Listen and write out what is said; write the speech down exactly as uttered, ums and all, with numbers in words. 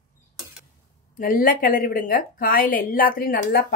நல்லா கிளறி விடுங்க. காயில் எல்லாத்துலேயும் நல்லா.